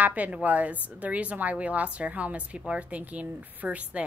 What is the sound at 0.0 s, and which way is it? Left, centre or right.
A woman's voice, right.